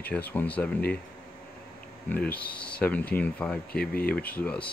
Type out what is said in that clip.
HS170, and there's 17.5 kV, which is about